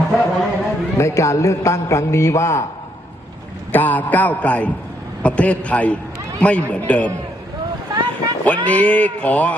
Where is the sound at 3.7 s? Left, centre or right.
Left.